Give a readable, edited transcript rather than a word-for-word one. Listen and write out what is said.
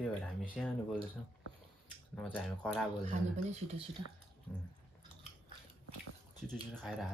त्यही भएर हामी सानो बोल्दैछौँ, नभए चाहिँ हामी कडा बोल्छौँ। खानु पनि छिटो छिटो। छिटो छिटो खाएर।